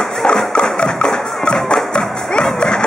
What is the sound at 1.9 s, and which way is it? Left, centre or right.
Music, left.